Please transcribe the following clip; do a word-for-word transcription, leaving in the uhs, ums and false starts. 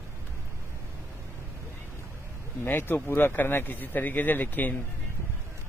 Match तो पूरा करना किसी तरीके से, लेकिन।